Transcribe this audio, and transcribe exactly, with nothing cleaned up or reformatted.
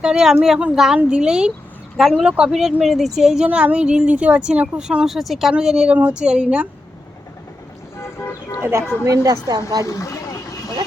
আমি এখন গান দিলেই গানগুলো কপিরাইট মেরে দিচ্ছে, এই জন্য আমি রিল দিতে পারছি না, খুব সমস্যা হচ্ছে, কেন জানি এরকম হচ্ছে জানি না। দেখো মেন রাস্তা গাড়ি।